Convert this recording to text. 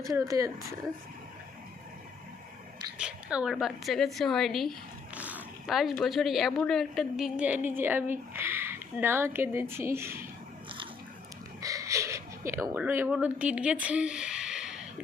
বছর হতে যাচ্ছে, আমার বাচ্চা কাচ্চা হয়নি। 5 বছরে এমনও একটা দিন যায়নি যে আমি না কেঁদেছি। এমনও এমনও দিন গেছে।